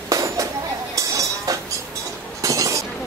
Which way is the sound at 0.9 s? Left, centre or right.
Right.